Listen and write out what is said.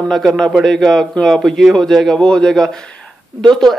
करना पड़ेगा, आप ये हो जाएगा वो हो जाएगा। दोस्तों।